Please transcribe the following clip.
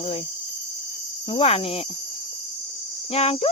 เอ้ย เมื่อวานนี้ย่างจ